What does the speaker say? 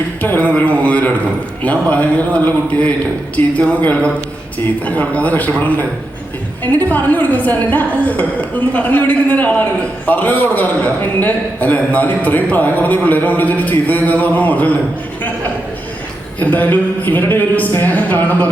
സ്ട്രിക്റ്റായിരുന്നു ഇവർ മൂന്നുപേരും അടുത്ത്. ഞാൻ ഭയങ്കര നല്ല കുട്ടിയായിട്ട് ചീത്തയൊന്നും ചീത്ത കേൾക്കാതെ രക്ഷപ്പെടണ്ടേ? എന്നിട്ട് പറഞ്ഞു കൊടുക്കും സാർ, ഇതാ ഒന്ന് പറഞ്ഞു കൊടുക്കുന്ന ഒരാളാണിത്. പറഞ്ഞു കൊടുക്കാറില്ല. ഉണ്ട്. അല്ല, എന്നാലും ഇത്രയും പ്രായം കുറഞ്ഞ പിള്ളേരെ മുമ്പിൽ വെച്ചിട്ട് ചീത്ത കേൾക്കാന്ന് പറഞ്ഞാൽ മോശമല്ലേ? എന്തായാലും ഇവരുടെ ഒരു സ്നേഹം കാണുമ്പോൾ.